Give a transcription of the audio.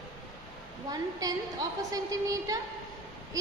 1/10 of a centimeter.